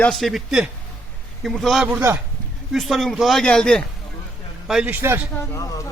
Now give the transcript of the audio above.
Yasya bitti. Yumurtalar burada. Üst tarafı yumurtalar geldi. Hayırlı işler.